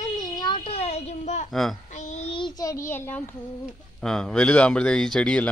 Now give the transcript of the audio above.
ഇങ്ങോട്ട് വരുമ്പോ ഈ ചെടിയെല്ലാം പോകും. വലുതാകുമ്പോഴത്തേക്ക് ഈ ചെടിയെല്ലാം.